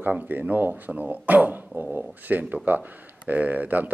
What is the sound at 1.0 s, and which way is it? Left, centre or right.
Speech, right.